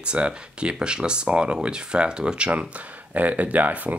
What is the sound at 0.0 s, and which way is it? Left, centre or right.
Speech, right.